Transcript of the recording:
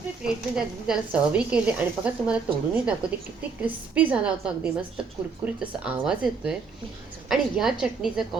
मी प्लेटमध्ये अगदी त्याला सर्वही केले आणि बघा, तुम्हाला तोडूनही दाखवते, किती क्रिस्पी झाला होता. अगदी मस्त कुरकुरीत असा आवाज येतोय. आणि ह्या चटणीचं.